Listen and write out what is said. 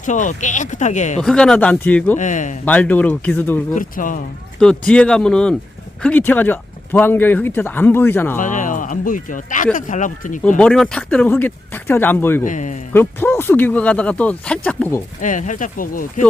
그렇죠. 깨끗하게. 흙 하나도 안 튀고 예. 말도 그러고 기수도 그러고 그렇죠. 또 뒤에 가면은 흙이 튀어가지고 보안경에 흙이 튀어서 안 보이잖아. 맞아요. 안 보이죠. 딱딱 달라붙으니까. 머리만 탁 들으면 흙이 탁 튀어가지고 안 보이고. 예. 그럼 푹 숙이고 가다가 또 살짝 보고. 예, 살짝 보고.